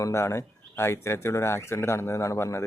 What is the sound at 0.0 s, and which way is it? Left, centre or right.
Speech, left.